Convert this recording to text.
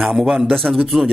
Nta mubano udasanzwe tuzongera.